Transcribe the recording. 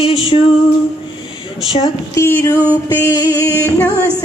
শক্তিরূপেণ।